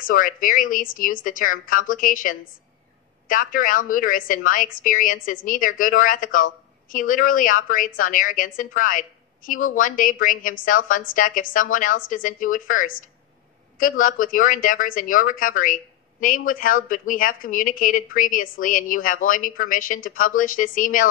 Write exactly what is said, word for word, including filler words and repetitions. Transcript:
Or at very least use the term complications. Doctor Al-Muderis in my experience is neither good or ethical. He literally operates on arrogance and pride. He will one day bring himself unstuck if someone else doesn't do it first. Good luck with your endeavors and your recovery. Name withheld, but we have communicated previously and you have O I M I permission to publish this email.